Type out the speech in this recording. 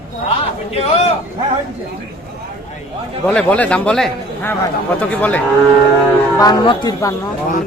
বলে বলে দাম বলে? হ্যাঁ ভাই। কত কি বলে? 52 53।